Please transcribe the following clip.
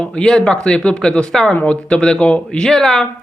Yerba, której próbkę dostałem od Dobrego Ziela.